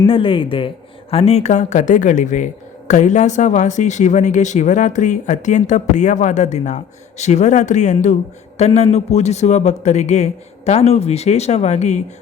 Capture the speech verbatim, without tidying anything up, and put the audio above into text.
ಹಿನ್ನೆಲೆ ಇದೆ, ಅನೇಕ ಕತೆಗಳಿವೆ. ಕೈಲಾಸವಾಸಿ ಶಿವನಿಗೆ ಶಿವರಾತ್ರಿ ಅತ್ಯಂತ ಪ್ರಿಯವಾದ ದಿನ. ಶಿವರಾತ್ರಿಯಂದು ತನ್ನನ್ನು ಪೂಜಿಸುವ ಭಕ್ತರಿಗೆ ತಾನು ವಿಶೇಷವಾಗಿ.